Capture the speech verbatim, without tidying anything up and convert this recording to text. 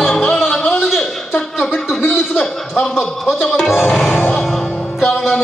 ಕರ್ಣನ ಕೊರಳಿಗೆ ಚಕ್ರ ಬಿಟ್ಟು ನಿಲ್ಲಿಸುವೆ ಧರ್ಮ ಧ್ವಜವನ್ನು. ಕರ್ಣನ.